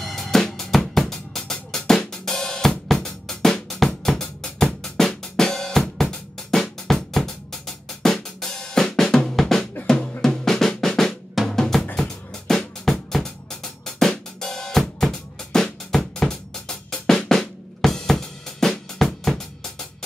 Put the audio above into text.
(no speech)